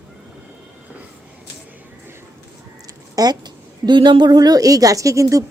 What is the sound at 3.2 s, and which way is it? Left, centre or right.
A woman's voice, right.